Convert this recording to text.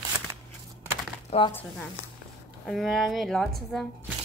Lots of them. And when I mean lots of them,